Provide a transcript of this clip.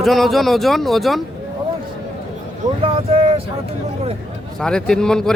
ওজন ওজন ওজন ওজন গরুটা আছে 3.5 মণ করে। 3.5 মণ করে।